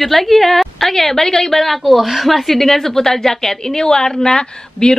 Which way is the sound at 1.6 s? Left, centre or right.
Centre.